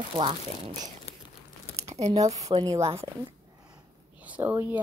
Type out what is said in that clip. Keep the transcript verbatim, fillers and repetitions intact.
Laughing. Enough funny laughing. So yeah.